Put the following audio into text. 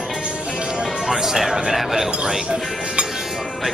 Right, Sarah, we're going to have a little break.